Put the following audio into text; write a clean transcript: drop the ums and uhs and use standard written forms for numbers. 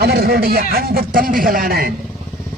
அவர்களுடைய அன்பு தம்பிகளான.